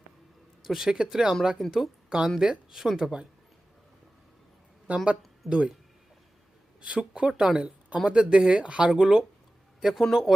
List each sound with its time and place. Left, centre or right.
0.7 s speech: centre
3.0 s speech: centre
4.9 s speech: right
6.8 s speech: centre